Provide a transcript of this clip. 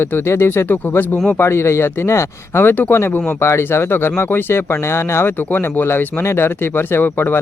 હતું. તે દિવસે તું ખૂબ જ બૂમો પાડી રહી હતી ને? હવે તું કોને બૂમો પાડીશ? હવે તો ઘરમાં કોઈ છે પણ નહીં અને હવે તું કોને બોલાવીશ? મને ડરથી પરસેવો પડવા.